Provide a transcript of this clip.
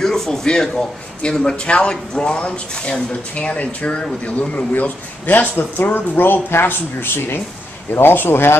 Beautiful vehicle in the metallic bronze and the tan interior with the aluminum wheels. It has the third row passenger seating. It also has